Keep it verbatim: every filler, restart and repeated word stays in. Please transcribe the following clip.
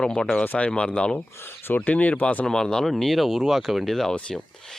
போட்ட விவசாயமாக இருந்தாலும் சொட்டு நீர் பாசனமாக இருந்தாலும் நீரை உருவாக்க வேண்டியது அவசியம்.